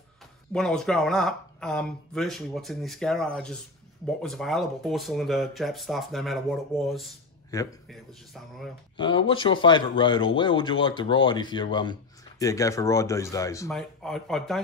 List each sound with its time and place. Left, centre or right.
0.5 s speech: centre
7.5 s speech: centre
8.9 s speech: centre